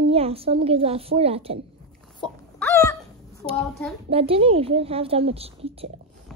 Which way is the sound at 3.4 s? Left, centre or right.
Centre.